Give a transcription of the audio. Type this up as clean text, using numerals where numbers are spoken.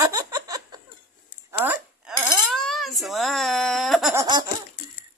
Ah, smile.